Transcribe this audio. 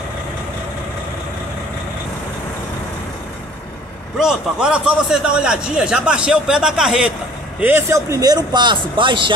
Pronto, agora é só vocês dar uma olhadinha, já baixei o pé da carreta. Esse é o primeiro passo, baixar.